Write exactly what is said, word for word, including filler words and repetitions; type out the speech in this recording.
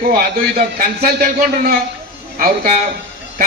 ಅದು ಇದು ಕನ್ಸಲ್ ತಿಳ್ಕೊಂಡ್ರು ಅವ್ರ.